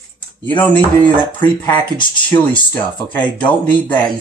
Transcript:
You don't need any of that prepackaged chili stuff, okay? Don't need that. You